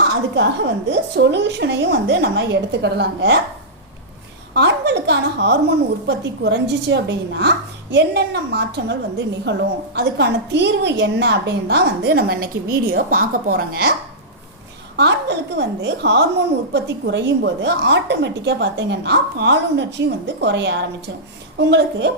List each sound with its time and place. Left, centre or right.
0.3 s a woman's voice: right
4.5 s a woman's voice: right
14.9 s a woman's voice: right